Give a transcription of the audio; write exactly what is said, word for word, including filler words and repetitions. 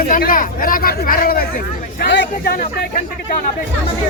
এর আগে আপনি ভাইরাল হয়েছেন। যান, আপনি যান, আপনি এখান থেকে যান, আপনি।